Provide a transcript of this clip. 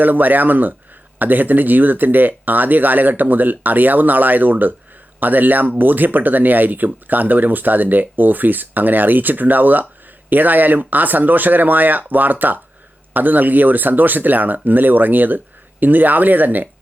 വരാമെന്ന് അദ്ദേഹത്തിന്റെ ജീവിതത്തിന്റെ ആദ്യ കാലഘട്ടം മുതൽ അറിയാവുന്ന ആളായതുകൊണ്ട് അതെല്ലാം ബോധ്യപ്പെട്ട് തന്നെയായിരിക്കും കാന്തപുരം ഉസ്താദിന്റെ ഓഫീസ് അങ്ങനെ അറിയിച്ചിട്ടുണ്ടാവുക. ഏതായാലും ആ സന്തോഷകരമായ വാർത്ത അത് നൽകിയ ഒരു സന്തോഷത്തിലാണ് ഇന്നലെ ഉറങ്ങിയത്. ഇന്ന് രാവിലെ തന്നെ